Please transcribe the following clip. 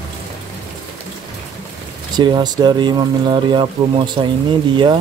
Ciri khas dari Mammillaria plumosa ini dia